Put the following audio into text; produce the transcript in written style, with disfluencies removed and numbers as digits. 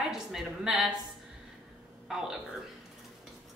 I just made a mess all over.